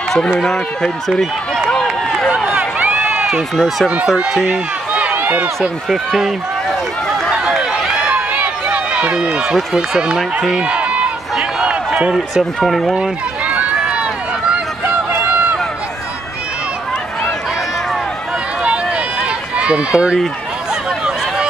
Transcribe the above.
7:09 for Paden City. James Monroe 7:13. Butler 7:15. It is Richwood 7:19. Trinity at 7:21. 7:30.